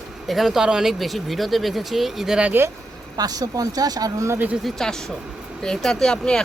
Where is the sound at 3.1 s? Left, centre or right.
Right.